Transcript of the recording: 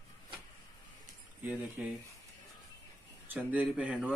ये देखिए चंदेरी पे हैंडवर्क।